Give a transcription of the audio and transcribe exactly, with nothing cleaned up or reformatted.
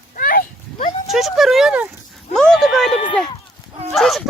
Çocuklar uyanın. Ne oldu böyle bize? Çocuklar.